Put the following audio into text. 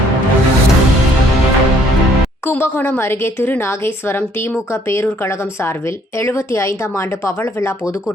கும்பகோணம் அருகே திருநாகேஸ்வரம் திமுக பேரூர் கழகம் சார்பில் 75ஆம் ஆண்டு பவள விழா பொதுக்கூட்டம்.